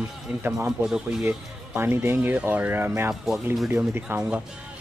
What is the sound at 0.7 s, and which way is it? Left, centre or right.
Speech, centre.